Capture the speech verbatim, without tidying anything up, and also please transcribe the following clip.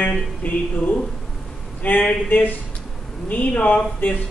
And D two, and this mean of this.